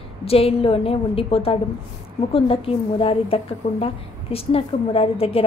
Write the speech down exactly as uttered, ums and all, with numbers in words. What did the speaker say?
జైల్లోనే ఉండిపోతాడు. ముకుందకి మురారి దక్కకుండా కృష్ణకు మురారి దగ్గర.